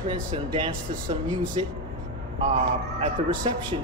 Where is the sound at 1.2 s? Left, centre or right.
Centre.